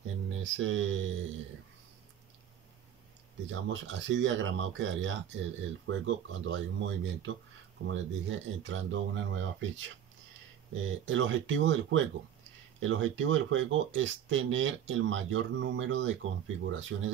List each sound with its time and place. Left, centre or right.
0.4 s speech: right
3.4 s speech: right
11.1 s speech: right